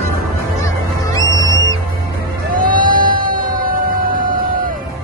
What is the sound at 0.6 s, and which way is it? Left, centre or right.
Music, centre.